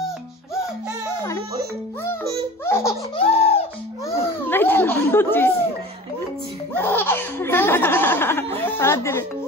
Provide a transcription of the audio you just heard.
あれ？泣いてるのどっち？笑ってる。